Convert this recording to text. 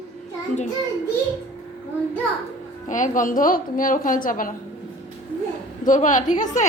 হ্যাঁ গন্ধ, তুমি আর ওখানে যাবে না, ধরবা না, ঠিক আছে?